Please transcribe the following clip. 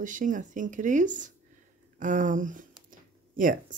I think it is. Yeah,